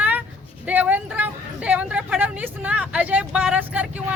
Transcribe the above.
देवेंद्र देवेंद्र फडणवीस ना अजय बारसकर किंवा.